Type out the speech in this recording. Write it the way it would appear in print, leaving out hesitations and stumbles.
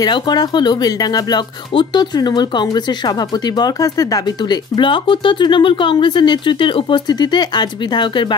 ঘেরাও করা হলো বেলডাঙ্গা ব্লক উত্তর তৃণমূল কংগ্রেসের সভাপতি বরখাস্তের দাবি তুলে। ব্লক উত্তর তৃণমূল কংগ্রেসের নেতৃত্বের উপস্থিতিতে আজ বিধায়কের।